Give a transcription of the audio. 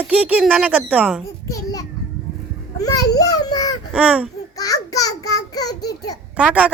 கீக்கின்னு தானே கத்தும். ஆ, காக்கா.